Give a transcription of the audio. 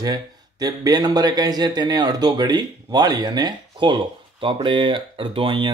છે તે 2 નંબરે કહે છે તેને અડધો ઘડી વાળી અને ખોલો. તો આપણે અડધો અહીંયા.